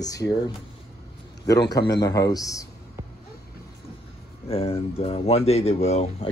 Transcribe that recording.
Here. They don't come in the house. And one day they will. I